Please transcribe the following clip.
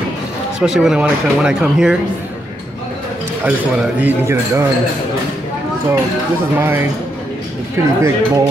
Especially when I come here, I just want to eat and get it done. So this is mine, a pretty big bowl.